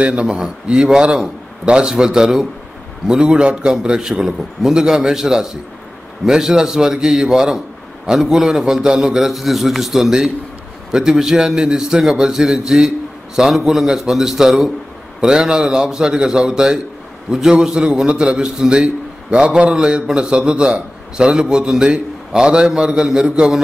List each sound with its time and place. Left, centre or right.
0.0 s a man's voice: right
0.3 s a man's voice: centre
9.3 s a man's voice: centre
15.1 s a man's voice: centre